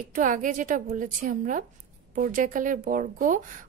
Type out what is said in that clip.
একটু আগে যেটা বলেছি আমরা, পর্যায়কালের বর্গ।